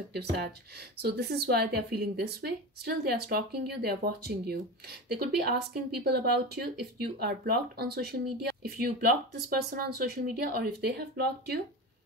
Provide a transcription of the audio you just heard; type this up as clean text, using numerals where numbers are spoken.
Sag. So this is why they are feeling this way. Still, they are stalking you, they are watching you. They could be asking people about you if you are blocked on social media, if you blocked this person on social media, or if they have blocked you.